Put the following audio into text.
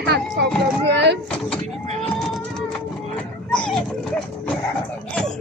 Had problem with.